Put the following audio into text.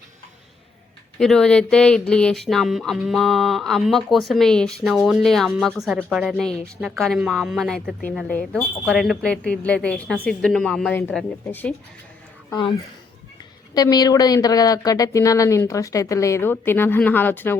ఈరోజైతే ఇడ్లీ చేసిన, అమ్మ కోసమే చేసిన, ఓన్లీ అమ్మకు సరిపడనే చేసిన. కానీ మా అమ్మనైతే తినలేదు. ఒక 2 ప్లేట్లు ఇడ్లీ అయితే చేసిన, సిద్ధును మా అమ్మ తింటారని చెప్పేసి. అంటే మీరు కూడా తింటారు కదా అక్కడే, తినాలని ఇంట్రెస్ట్ అయితే లేదు, తినాలని ఆలోచన.